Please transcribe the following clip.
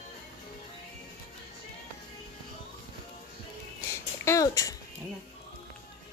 Ouch.